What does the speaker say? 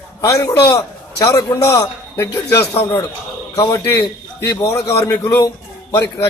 ఆయన కూడా చేరకుండా నెగ్లెక్ట్ చేస్తా ఉన్నాడు. కాబట్టి ఈ భవన కార్మికులు మరి.